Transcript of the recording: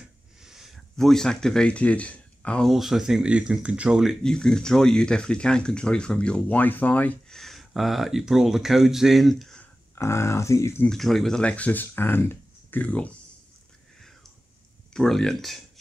Voice activated. I also think that you can control it. You definitely can control it from your Wi-Fi. You put all the codes in. I think you can control it with Alexa and Google. Brilliant.